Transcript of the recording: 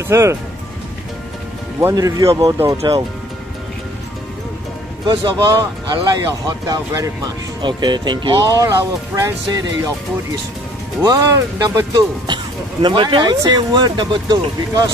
Sir, one review about the hotel. First of all, I like your hotel very much. Okay, thank you. All our friends say that your food is world number 2. Why Number 2? I say world number 2? Because